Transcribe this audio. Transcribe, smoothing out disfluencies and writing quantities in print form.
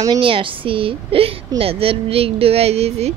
আমি নিয়ে আসছি, নেদার ব্রিক ঢুকাই দিয়েছি।